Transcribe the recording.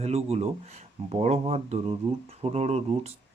ভ্যালুগুলো বড় হওয়ার দরুন √15 রুট।